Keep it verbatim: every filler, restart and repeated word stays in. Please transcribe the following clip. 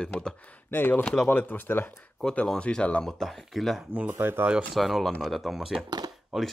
Mutta ne ei ollut kyllä valitettavasti täällä kotelon sisällä, mutta kyllä mulla taitaa jossain olla noita tommosia. Oliko